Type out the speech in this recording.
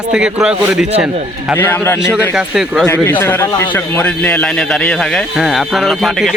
থেকে ক্রয় করে দিচ্ছেন, আপনারা আমরা কৃষকের কাছ থেকে ক্রয় করে দিচ্ছেন। কৃষক মরিচ নিয়ে লাইনে দাঁড়িয়ে থাকে। হ্যাঁ, আপনারা ওইখান থেকে।